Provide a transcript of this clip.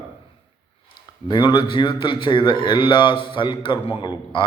നിങ്ങളുടെ ജീവിതത്തിൽ ചെയ്ത എല്ലാ സൽക്കർമ്മങ്ങളും.